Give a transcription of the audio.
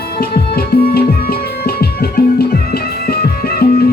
(no speech)